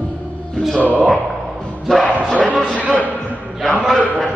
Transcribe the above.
그쵸? 자, 저도 지금 양말을 벗고.